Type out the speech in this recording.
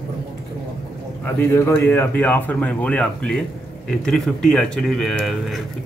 Promote करूँ आपको बहुत। अभी देखो ये अभी ऑफर मैं बोले आपके लिए, ये 350 एक्चुअली।